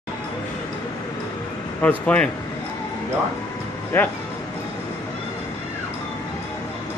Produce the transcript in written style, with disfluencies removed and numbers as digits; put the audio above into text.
Oh, it's playing. You on? Yeah.